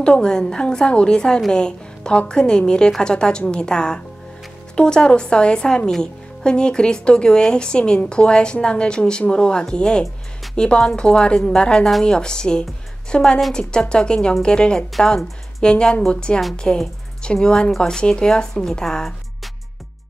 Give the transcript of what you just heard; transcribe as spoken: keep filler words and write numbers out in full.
행동은 항상 우리 삶에 더 큰 의미를 가져다 줍니다. 수도자로서의 삶이 흔히 그리스도교의 핵심인 부활신앙을 중심으로 하기에 이번 부활은 말할 나위 없이 수많은 직접적인 연계를 했던 예년 못지않게 중요한 것이 되었습니다.